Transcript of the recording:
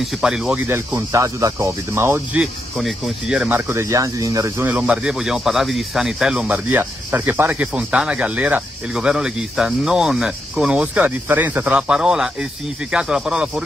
Principali luoghi del contagio da Covid, ma oggi con il consigliere Marco Degli Angeli in Regione Lombardia vogliamo parlarvi di sanità in Lombardia, perché pare che Fontana, Gallera e il governo leghista non conosca la differenza tra la parola e il significato della parola.